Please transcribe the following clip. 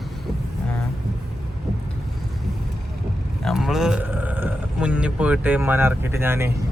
നമ്മള് മുന്നിൽ പോയിട്ട് ഉമ്മാനെ ഇറക്കിയിട്ട് ഞാൻ.